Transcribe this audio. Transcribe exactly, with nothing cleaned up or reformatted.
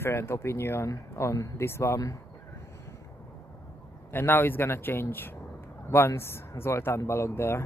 Different opinion on this one. And now it's gonna change once Zoltán Balogh, the